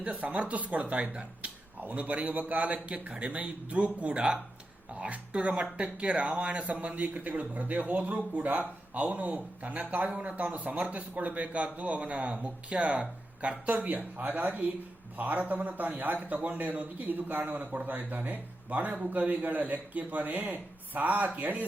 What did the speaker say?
ಸಮರ್ಥಿಸ್ಕೊಳ್ತಾ ಇದ್ದಾನೆ. ಅವನು ಬರೆಯುವ ಕಾಲಕ್ಕೆ ಕಡಿಮೆ ಇದ್ರೂ ಕೂಡ, ಅಷ್ಟರ ಮಟ್ಟಕ್ಕೆ ರಾಮಾಯಣ ಸಂಬಂಧಿ ಕೃತಿಗಳು ಬರದೇ ಹೋದರೂ ಕೂಡ, ಅವನು ತನ್ನ ಕಾವ್ಯವನ್ನು ತಾನು ಸಮರ್ಥಿಸಿಕೊಳ್ಳಬೇಕಾದ್ದು ಅವನ ಮುಖ್ಯ ಕರ್ತವ್ಯ. ಹಾಗಾಗಿ ಭಾರತವನ್ನು ತಾನು ಯಾಕೆ ತಗೊಂಡೆ ಅನ್ನೋದಕ್ಕೆ ಇದು ಕಾರಣವನ್ನು ಕೊಡ್ತಾ ಇದ್ದಾನೆ. ಬಣಗು ಕವಿಗಳ ಲೆಕ್ಕಿಪನೆ ಸಾಕೆಣಿ.